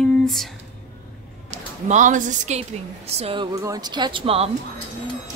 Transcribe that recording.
Mom is escaping, so we're going to catch Mom.